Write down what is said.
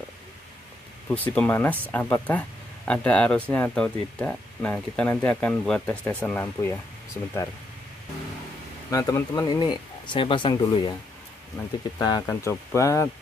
busi pemanas, apakah ada arusnya atau tidak. Nah, kita nanti akan buat tes-tesan lampu ya, sebentar. Nah teman-teman, ini saya pasang dulu ya. Nanti kita akan coba.